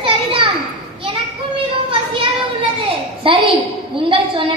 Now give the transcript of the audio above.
சரிதான், எனக்கும் மிகவும் பசியாக உள்ளது. சரி, நீங்கள் சொன்ன.